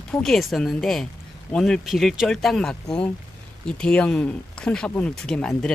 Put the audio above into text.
포기했었는데 오늘 비를 쫄딱 맞고 이 대형 큰 화분을 두 개 만들었.